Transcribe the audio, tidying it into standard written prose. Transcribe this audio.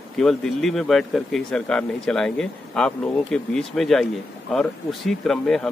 केवल दिल्ली में बैठ करके ही सरकार नहीं चलाएंगे, आप लोगों के बीच में जाइए। और उसी क्रम में हम।